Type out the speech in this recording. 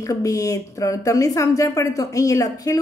1, 2, 3. તમને સમજણ પડે તો અહીંયા લખેલું.